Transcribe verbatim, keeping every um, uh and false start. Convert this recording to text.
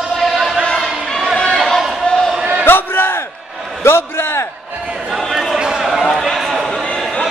Dobre! Dobre!